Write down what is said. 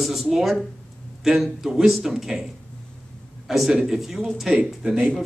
Says, Lord, then the wisdom came. I said, if you will take the name of